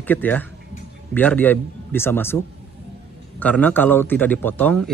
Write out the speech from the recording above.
Sedikit ya, biar dia bisa masuk. Karena kalau tidak dipotong,